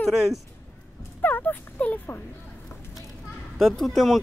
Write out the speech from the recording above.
Trezi. Da, nu știu telefonul. Dar du-te, mă.